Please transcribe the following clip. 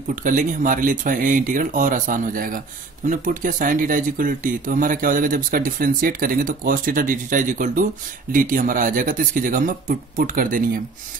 Put कर लेंगे, हमारे लिए थोड़ा ये इंटीग्रल और आसान हो जाएगा। तो हमने पुट किया sine theta is equal to t, तो हमारा क्या हो जाएगा, जब इसका डिफ्रेंशिएट करेंगे तो cos theta d theta is equal to dt हमारा आ जाएगा। तो इसकी जगह हमें पुट कर देनी है।